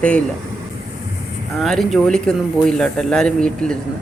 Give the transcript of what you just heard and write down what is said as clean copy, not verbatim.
ഇല്ല. ആരും ജോലിക്കൊന്നും പോയില്ല കേട്ടോ, എല്ലാവരും വീട്ടിലിരുന്ന്.